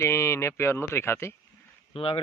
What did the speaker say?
Napier નોતરી ખાતી. હું આગળ.